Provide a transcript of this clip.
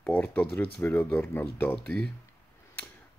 պարտադրեց վերադառնալ դատի։